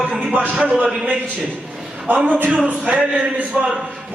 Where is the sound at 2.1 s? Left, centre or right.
Right.